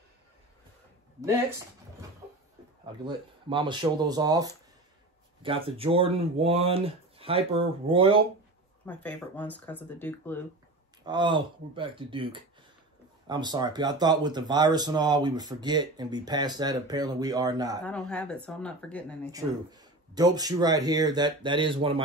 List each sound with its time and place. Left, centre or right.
3.4 s speech: centre
8.8 s speech: centre
11.1 s speech: centre
17.8 s speech: centre
19.3 s speech: centre